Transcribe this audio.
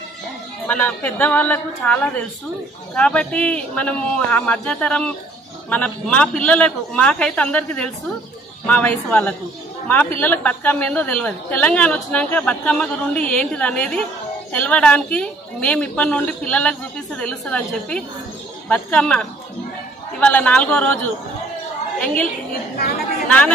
మన పెద్దవాళ్లకు చాలా తెలుసు కాబట్టి మనము ఆ మధ్యతరం మా పిల్లలకు, మాకైతే అందరికీ తెలుసు, మా వయసు వాళ్ళకు, మా పిల్లలకు బతుకమ్మ ఏందో తెలియదు. తెలంగాణ వచ్చినాక బతుకమ్మ గురించి ఏంటిది అనేది తెలవడానికి మేము ఇప్పటి నుండి పిల్లలకు చూపిస్తే తెలుస్తుంది అని చెప్పి బతుకమ్మ ఇవాళ నాలుగో రోజు ఎంగిల్ నాన్న.